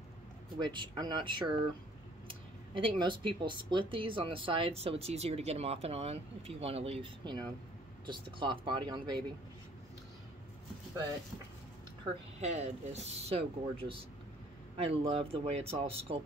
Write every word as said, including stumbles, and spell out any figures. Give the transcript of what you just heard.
which I'm not sure. I think most people split these on the side so it's easier to get them off and on if you want to leave, you know, just the cloth body on the baby. But her head is so gorgeous. I love the way it's all sculpted.